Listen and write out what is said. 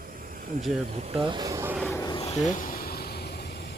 যে ভুট্টাকে।